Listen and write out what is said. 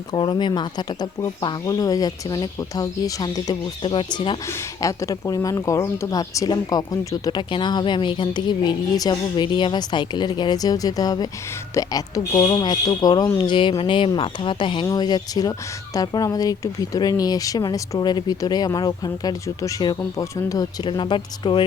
গরমে মাথা টাথা পুরো পাগল হয়ে যাচ্ছে, মানে কোথাও গিয়ে শান্তিতে বসতে পারছি না, এতটা পরিমাণ গরম। তো ভাবছিলাম কখন জুতোটা কেনা হবে, আমি এখান থেকে বেরিয়ে যাব, বেরিয়ে আবার সাইকেলের গ্যারেজেও যেতে হবে। তো এত গরম, এত গরম যে মানে মাথা ফাথা হ্যাং হয়ে যাচ্ছিলো। তারপর আমাদের একটু ভিতরে নিয়ে এসে, মানে স্টোরের ভিতরে, আমার ওখানকার জুতো সেরকম পছন্দ হচ্ছিলো না, বাট স্টোরের।